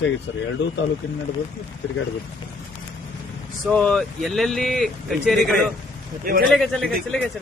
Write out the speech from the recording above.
Sir, ಎರಡೂ ತಾಲೂಕಿನ ನಡಬೇಕು ತಿರುಗಾಡಬೇಕು sir. So ಎಲ್ಲೆಲ್ಲಿ ಕಚೇರಿಗಳು. ಚಲೆಗೆ ಚಲೆಗೆ ಚಲೆಗೆ.